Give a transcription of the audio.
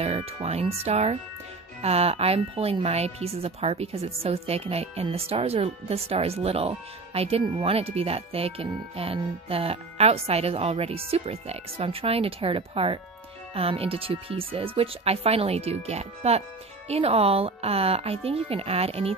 Twine star. I'm pulling my pieces apart because it's so thick, and the star is little. I didn't want it to be that thick, and the outside is already super thick, so I'm trying to tear it apart into two pieces, which I finally do get. But in all, I think you can add anything.